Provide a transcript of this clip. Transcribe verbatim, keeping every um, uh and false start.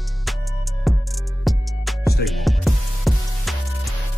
Stay rolling.